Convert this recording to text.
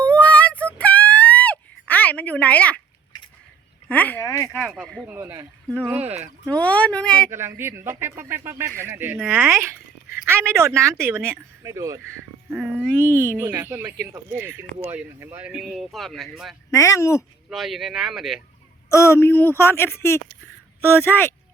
ตัวสุดท้ายอ้ายมันอยู่ไหนล่ะ ฮะ นี่ไงข้างผักบุ้งนู่นน่ะ นู่น เออ นู่นนู่นไง เพื่อนกำลังดิ้นบ๊อกแป๊กบ๊อกแป๊กบ๊อกแป๊กกันน่ะเด็ก ไหนไอ้ายไม่โดดน้ำตีวันเนี้ย ไม่โดด นี่นี่ นู่นน่ะเพื่อนมากินผักบุ้งกินบัวอยู่นะเห็นไหมมีงูครอบนะเห็นไหม ไหนล่ะงู ลอยอยู่ในน้ำอ่ะเด็ก เออ มีงูพร้อม FC เออ ใช่